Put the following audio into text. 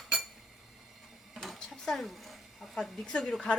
찹쌀 아까 믹서기로 갈아.